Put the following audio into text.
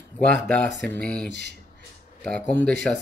Guardar a semente, tá? Como deixar a